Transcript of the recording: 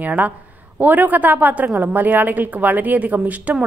ഓരോ കഥാപാത്രങ്ങളും മലയാളികൾക്ക് വളരെയധികം ഇഷ്ടമുള്ള.